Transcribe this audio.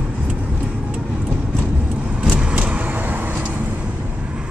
(no speech)